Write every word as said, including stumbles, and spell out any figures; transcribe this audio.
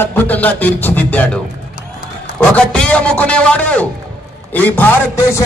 అద్భుతంగా తీర్చిదిద్దాడు. ఒక టీ అమ్ముకునేవాడు ఈ భారతదేశ.